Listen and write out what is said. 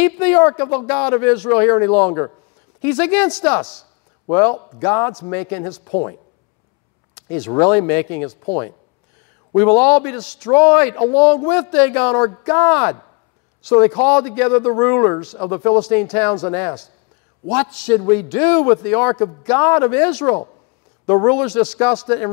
The ark of the God of Israel here any longer. He's against us. Well, God's making his point. He's really making his point. We will all be destroyed along with Dagon, our God. So they called together the rulers of the Philistine towns and asked, what should we do with the ark of God of Israel? The rulers discussed it and